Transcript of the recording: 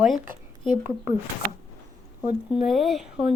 І пипивка. Одне.